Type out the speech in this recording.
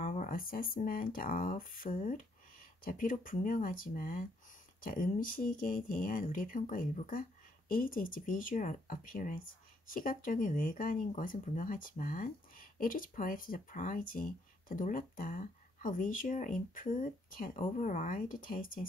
Our assessment of food. 자, 비록 분명하지만 자, 음식에 대한 우리의 평가 일부가 is its visual appearance. 시각적인 외관인 것은 분명하지만 it is perhaps surprising. 자, 놀랍다. How visual input can override taste and